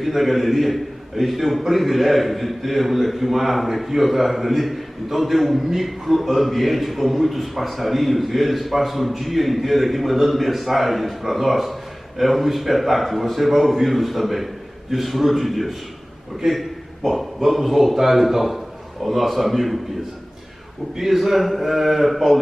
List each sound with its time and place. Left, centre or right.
0.0 s a man's voice: centre
20.9 s a man's voice: centre